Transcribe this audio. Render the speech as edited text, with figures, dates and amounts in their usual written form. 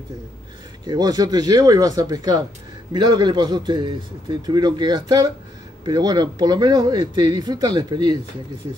Que vos yo te llevo y vas a pescar. Mirá lo que le pasó a ustedes. Tuvieron que gastar, pero bueno, por lo menos disfrutan la experiencia, que es eso.